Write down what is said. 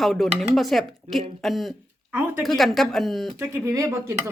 ข้าวดนนี่มันบ่แซ่บกิอัน เอาตะ คือกันกับอัน ตะกี้พี่เวบ่กินส้ม